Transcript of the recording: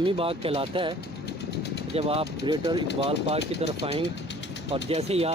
बाग कहलाता है। जब आप ग्रेटर इकबाल पार्क की तरफ आएंगे और जैसे ही आप।